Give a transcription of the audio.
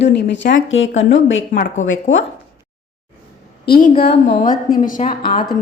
ನಿಮಿಷ ಕೇಕನ್ನು ಬೇಕ್ ಮಾಡ್ಕೋಬೇಕು. ಈಗ 30 ನಿಮಿಷ ಆದ.